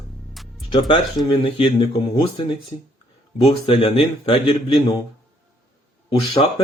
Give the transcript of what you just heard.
що першим винахідником гусениці був селянин Федір Блінов. У.